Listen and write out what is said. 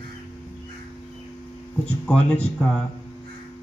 कुछ कॉलेज का।